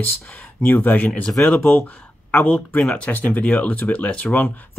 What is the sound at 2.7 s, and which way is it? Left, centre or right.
Speech, centre.